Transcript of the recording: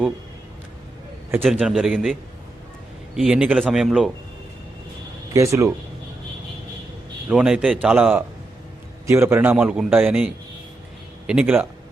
హెచ్చరించడం జరిగింది. ఈ ఎన్నికల సమయంలో కేసులు లోనైతే చాలా తీవ్ర పరిణామాలు ఉంటాయని ఎన్నికల.